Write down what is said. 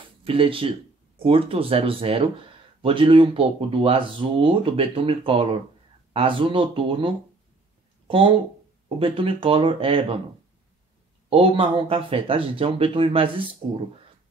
Filete curto, 00. Vou diluir um pouco do azul, do Betume Color Azul Noturno, com o Betume Color Ébano. Ou marrom café, tá, gente? É um betume mais escuro.